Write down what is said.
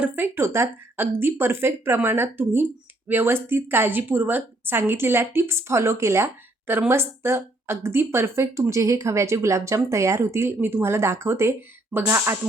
Perfect होतात. अगदी perfect प्रमाणात तुम्ही व्यवस्थित काळजीपूर्वक सांगितलेल्या टिप्स फॉलो केल्या तर मस्त अगदी परफेक्ट तुमचे हे खव्याचे गुलाबजाम तयार होतील. मी तुम्हाला दाखवते बघा आत.